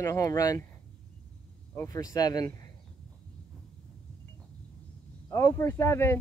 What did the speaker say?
A home run. 0 for 7. 0 for 7.